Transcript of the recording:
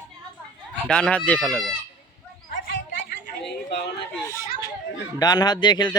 ডান হাত দিয়ে ফেলাবেন, ডান হাত দিয়ে খেলতে।